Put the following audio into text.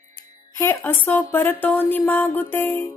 हे असो परतो निमागुते.